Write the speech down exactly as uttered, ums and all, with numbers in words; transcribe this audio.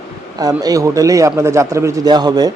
এই হোটেলেই আপনাদের যাত্রা বিরতি দেওয়া হবে।